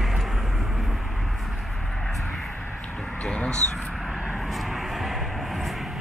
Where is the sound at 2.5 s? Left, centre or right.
Left.